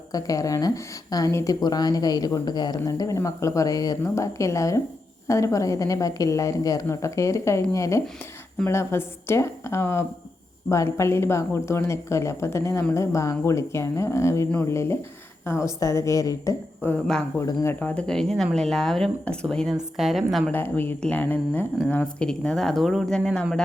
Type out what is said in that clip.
ഒക്കെ കയറുകയാണ്. അനിയത്തി ഖുർആൻ കയ്യിൽ കൊണ്ട് കയറുന്നുണ്ട്. പിന്നെ മക്കൾ പുറകെ കയറുന്നു. ബാക്കി എല്ലാവരും അതിന് പുറകെ തന്നെ ബാക്കി എല്ലാവരും കയറുന്നു കേട്ടോ. കയറി കഴിഞ്ഞാൽ നമ്മൾ ഫസ്റ്റ് പള്ളിയിൽ ബാങ്ക് കൊടുത്തുകൊണ്ട് നിൽക്കുമല്ലോ, അപ്പോൾ തന്നെ നമ്മൾ ബാങ്ക് വിളിക്കുകയാണ്. വീടിനുള്ളിൽ ഉസ്താദ് കയറിയിട്ട് ബാങ്ക് കൊടുക്കും കേട്ടോ. അത് കഴിഞ്ഞ് നമ്മളെല്ലാവരും സുബഹി നമസ്കാരം നമ്മുടെ വീട്ടിലാണ് ഇന്ന് നമസ്കരിക്കുന്നത്. അതോടുകൂടി തന്നെ നമ്മുടെ